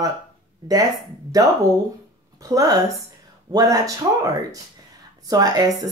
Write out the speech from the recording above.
That's double plus what I charge. So I asked the